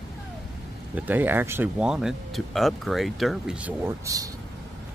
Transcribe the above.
That they actually wanted to upgrade their resorts.